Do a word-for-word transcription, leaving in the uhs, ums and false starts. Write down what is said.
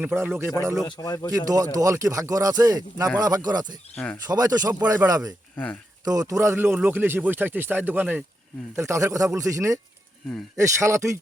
পাড়ার লোক, এ পাড়ার লোক কি দ- দল কি ভাগ করা আছে না পাড়া ভাগ করা আছে? হ্যাঁ। সবাই তো সব পাড়ায় বেড়াবে। হ্যাঁ। তো তোরা লো- লোক লেসি বসে থাকতিস চায়ের দোকানে, তাহলে তাদের কথা বলছিস নে? হুম। এই শালা তুই।